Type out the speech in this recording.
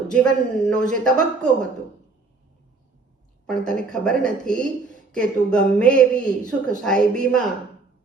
જીવનનો જે તબક્કો હતો. પણ તને ખબર નથી કે તું ગમે એવી સુખ સાહેબીમાં.